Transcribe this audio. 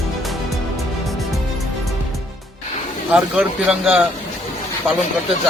হর ঘর তিরঙ্গা পালন করতে।